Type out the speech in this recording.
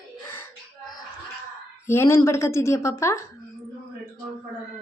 ಏನೇನು ಬೇಡ್ಕತ್ತಿದ್ಯಾ ಪಾಪ?